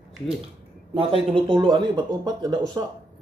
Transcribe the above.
Sige. Natay tulo-tulo ani, upat-upat kada usa.